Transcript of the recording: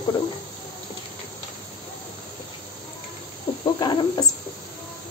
ఇప్పుడు ఉప్పు, కారం, పసుపు.